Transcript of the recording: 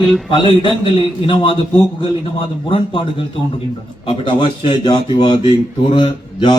பல இடங்களில் இனவாத போக்குகள், இனவாத முரண்பாடுகள் தோன்றுகின்றன. අපිට අවශ්‍යයි ජාතිවාදයෙන් තොර.